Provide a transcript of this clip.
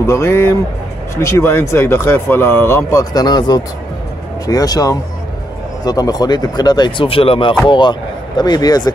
מסודרים, שלישי באמצע יידחף על הרמפה הקטנה הזאת שיש שם. זאת המכונית מבחינת העיצוב שלה מאחורה, תמיד יהיה איזה